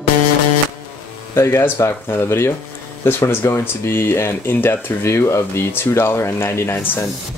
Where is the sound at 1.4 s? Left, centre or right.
Left.